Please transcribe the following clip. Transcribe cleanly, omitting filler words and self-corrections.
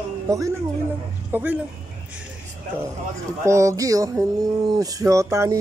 Okay lang, okay lang. Okay lang. Oh, si Pogi, oh. Yung shota ni.